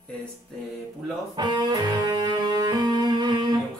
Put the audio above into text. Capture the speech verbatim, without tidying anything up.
Este, pull off y un